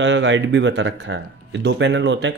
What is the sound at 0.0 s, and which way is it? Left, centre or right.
Speech, right.